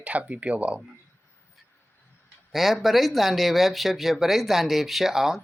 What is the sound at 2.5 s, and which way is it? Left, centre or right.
Speech, centre.